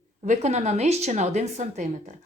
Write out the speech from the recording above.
Виконана нижче на 1 см.